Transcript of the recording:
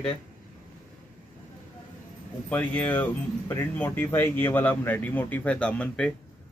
ऊपर ये print motif है, ये वाला रेडी मोटिफ है दामन पे।